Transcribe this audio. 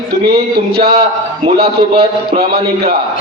तुम्ही तुमच्या मुलासोबत प्रामाणिक राहा.